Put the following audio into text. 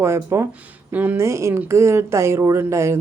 പോയപ്പോൾ അന്ന് എനിക്ക് തൈറോയ്ഡ് ഉണ്ടായിരുന്നു.